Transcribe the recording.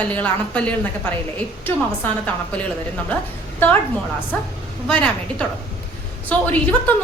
പല്ലുകൾ, അണപ്പല്ലുകൾ എന്നൊക്കെ പറയില്ലേ, ഏറ്റവും അവസാനത്തെ അണപ്പല്ലുകൾ വരും. നമ്മൾ തേർഡ് മോളാസ് വരാൻ വേണ്ടി തുടങ്ങും. സോ ഒരു 21